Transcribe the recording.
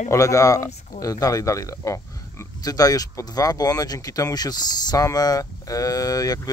Olega, dalej, dalej. O. Ty dajesz po dwa, bo one dzięki temu się same jakby.